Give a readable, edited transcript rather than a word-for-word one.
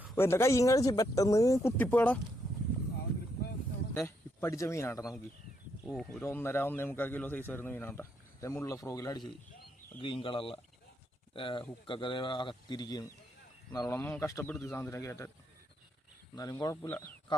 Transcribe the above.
എന്റെ കയ്യും കഴിച്ച് പെട്ടെന്ന് കുത്തിപ്പോടാ. ഇപ്പം അടിച്ച മീനാട്ടോ നമുക്ക്. ഒരു 1.5 1.75 കിലോ സൈസ് വരുന്ന മീനാട്ടോ. മുള്ള ഫ്രോഗിലടിച്ചത്, ഗ്രീൻ കളറുള്ള ഹുക്കൊക്കെ അകത്തിരിക്കുകയാണ്. നല്ലോണം കഷ്ടപ്പെടുത്തി സാധനം കയറ്റാൻ, എന്നാലും കുഴപ്പമില്ല.